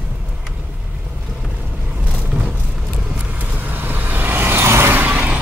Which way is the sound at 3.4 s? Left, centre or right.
Right.